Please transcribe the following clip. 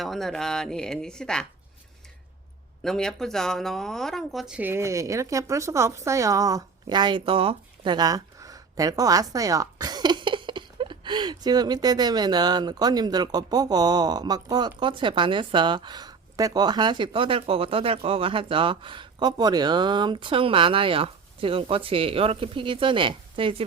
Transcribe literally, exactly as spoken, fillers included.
오늘은 이 애니시다. 너무 예쁘죠? 노란 꽃이 이렇게 예쁠 수가 없어요. 이 아이도 제가 데리고 왔어요. 지금 이때 되면은 꽃님들 꽃 보고 막 꽃, 꽃에 반해서 데리고 하나씩 또 데리고 오고 또 데리고 오고 하죠. 꽃볼이 엄청 많아요. 지금 꽃이 요렇게 피기 전에 저희 집.